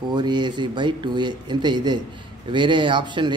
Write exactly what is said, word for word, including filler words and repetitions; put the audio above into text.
Four AC by two A. ఎంత ఇదే, వేరే ఆప్షన్.